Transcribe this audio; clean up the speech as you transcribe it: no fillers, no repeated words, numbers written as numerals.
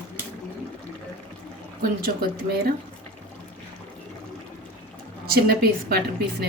కొంచెం కొత్తిమీర, చిన్న piece butter piece.